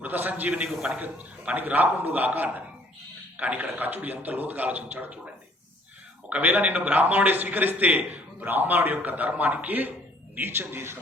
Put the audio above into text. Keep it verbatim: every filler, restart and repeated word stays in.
మృత సంజీవి నీకు పనికి పనికి రాకుండుగాక అన్నది. కానీ ఇక్కడ కచుడు ఎంత లోతుగా ఆలోచించాడో చూడండి. ఒకవేళ నిన్ను బ్రాహ్మణుడే స్వీకరిస్తే బ్రాహ్మణుడి యొక్క ధర్మానికి నీచం చేసిన.